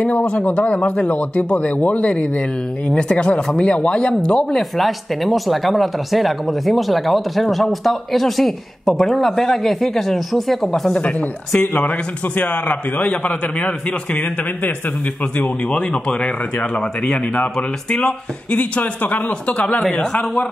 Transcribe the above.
Vamos a encontrar, además del logotipo de Wolder y en este caso de la familia Wyam, doble flash. Tenemos la cámara trasera. Como decimos, el acabado trasero nos ha gustado. Eso sí, por poner una pega hay que decir que se ensucia con bastante facilidad. Sí, la verdad que se ensucia rápido, ¿eh? Ya para terminar, deciros que evidentemente este es un dispositivo unibody, no podréis retirar la batería ni nada por el estilo. Y dicho esto, Carlos, toca hablar del hardware.